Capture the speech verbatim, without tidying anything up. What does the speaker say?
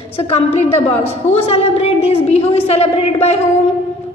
So complete the box. Who celebrate this? Bihu is celebrated by whom?